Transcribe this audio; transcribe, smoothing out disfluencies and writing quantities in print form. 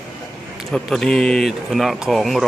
ครับตอนนี้คณะของร